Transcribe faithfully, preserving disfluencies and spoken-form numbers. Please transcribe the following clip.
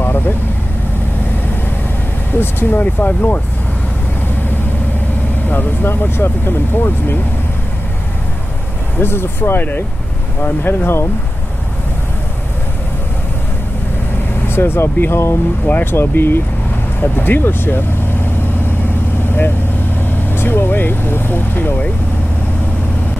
Lot of it. This is two ninety-five North. Now, there's not much traffic coming towards me. This is a Friday. I'm headed home. It says I'll be home, well, actually I'll be at the dealership at two oh eight or fourteen oh eight.